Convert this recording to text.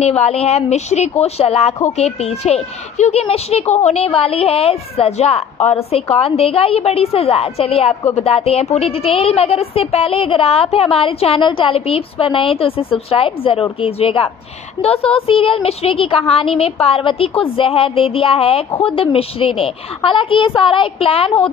वाले हैं मिश्री को सलाखों के पीछे, क्योंकि मिश्री को होने वाली है सजा और उसे कौन देगा ये बड़ी सजा। चलिए आपको बताते हैं पूरी डिटेल, मगर उससे पहले अगर आप हमारे चैनल टेलीपीप्स पर नए तो उसे सब्सक्राइब जरूर कीजिएगा। दोस्तों, सीरियल मिश्री की कहानी में पार्वती को जहर दे दिया है खुद मिश्री ने। हालांकि ये सारा एक प्लान होता।